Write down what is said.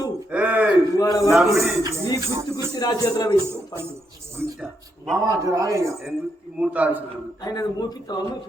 ఏయ్, నమ్మిడి. నీ గుత్తి గుత్తి నా చేతిలో వేస్తూ పండు. గుత్త. మామా జర ఆగయ్యా. ఏం గుత్తి? మూడు తాళ. ఆయన మూపిస్తావా?